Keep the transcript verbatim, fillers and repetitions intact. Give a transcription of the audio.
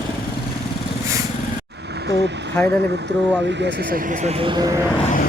તો ફાઇનલી મિત્રો, આવી ગયા છે શંખેશ્વર જઈને.